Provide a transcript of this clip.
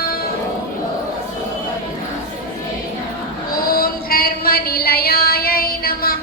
ఓం ధర్మనిలయాయై నమః.